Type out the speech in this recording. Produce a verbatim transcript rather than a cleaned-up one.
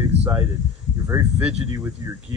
Excited. You're very fidgety with your gear.